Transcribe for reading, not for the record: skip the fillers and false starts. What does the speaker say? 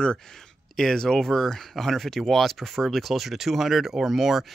Is over 150 watts, preferably closer to 200 or more.